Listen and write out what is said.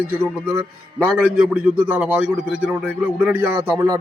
செய்து கொண்டிருந்தவர். நாங்கள் இங்கே இப்படி யுத்தத்தால் பாதிக்கொண்டு பிரச்சனை பண்ணுறதுக்குள்ள உடனடியாக தமிழ்நாட்டு.